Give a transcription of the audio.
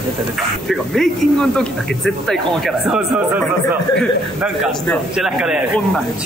てかメイキングの時だけ絶対このキャラや。そうそうそうそうそう。なんかじゃなんかね、こんなん。